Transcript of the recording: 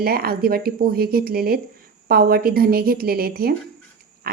आहे. अर्धी वाटी पोहे घेतलेले आहेत, पाववाटी धने घेतलेले आहेत हे.